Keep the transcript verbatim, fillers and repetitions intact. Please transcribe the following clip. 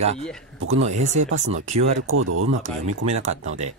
が、僕の衛生パスの QR コードをうまく読み込めなかったので。